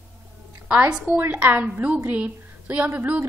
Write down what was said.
Ice cold and blue green. So यहाँ पे blue.